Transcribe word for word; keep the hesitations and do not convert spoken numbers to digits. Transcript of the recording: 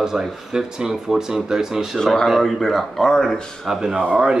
Was like fifteen, fourteen, thirteen, shit like that. So how long you been an artist? I've been an artist.